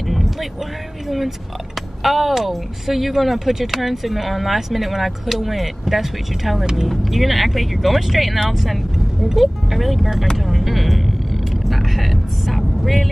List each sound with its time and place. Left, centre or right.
0.1 s vehicle: centre
1.0 s speech: centre
6.6 s speech: centre
6.9 s speech: centre
11.6 s vehicle: centre